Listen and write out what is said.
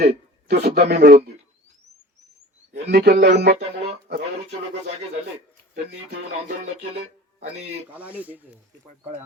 ते सुद्धा मी मिळवून देतो. यांनी केलेल्या उन्मत्तामुळं राहुरीचे लोक जागे झाले, त्यांनी इथे येऊन आंदोलन केले आणि काल आले होते ते.